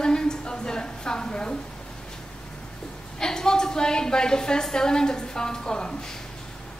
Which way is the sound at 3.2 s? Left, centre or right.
Centre.